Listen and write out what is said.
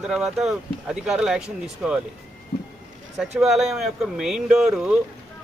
తర్వాత అధికారులు యాక్షన్ తీసుకోవాలి. సచివాలయం యొక్క మెయిన్ డోరు.